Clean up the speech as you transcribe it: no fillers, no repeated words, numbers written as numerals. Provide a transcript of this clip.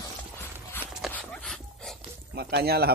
Makanya lah.